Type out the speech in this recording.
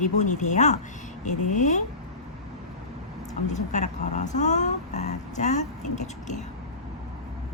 리본이 돼요. 얘를 엄지손가락 걸어서 바짝 당겨줄게요.